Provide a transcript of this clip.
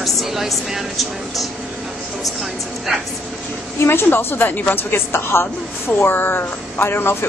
Sea lice management, those kinds of things. You mentioned also that New Brunswick is the hub for, I don't know if it